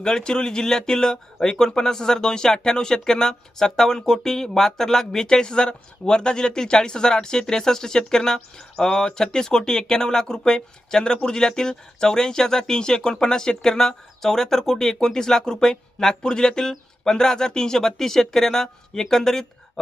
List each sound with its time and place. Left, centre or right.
0.0 s speech: centre